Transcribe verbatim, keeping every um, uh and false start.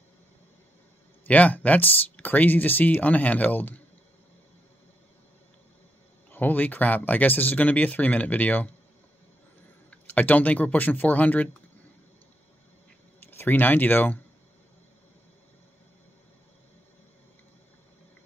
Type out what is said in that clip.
Yeah, that's crazy to see on a handheld. Holy crap. I guess this is gonna be a three minute video. I don't think we're pushing four hundred. three ninety though.